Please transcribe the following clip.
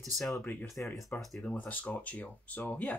To celebrate your 30th birthday than with a Scotch ale. So yeah.